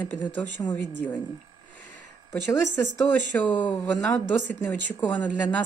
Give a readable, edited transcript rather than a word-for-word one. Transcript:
На підготовчому відділенні. Почалося з того, що вона досить неочікувано для нас.